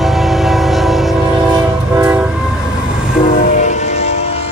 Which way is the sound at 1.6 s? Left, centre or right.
Centre.